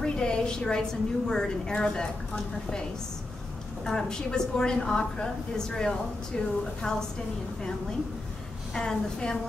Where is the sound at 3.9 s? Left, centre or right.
Centre.